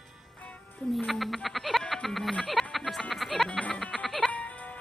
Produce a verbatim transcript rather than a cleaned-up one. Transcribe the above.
Ito na yung gulay. Isda sa ibabaw.